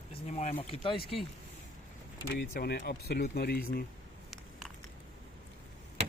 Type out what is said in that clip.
Знімаємо китайський. Дивіться, вони абсолютно різні.